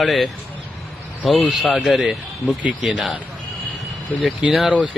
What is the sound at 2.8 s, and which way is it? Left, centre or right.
Speech, centre.